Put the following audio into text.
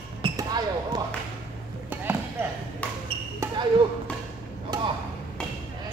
加油，好啊！加油，好啊！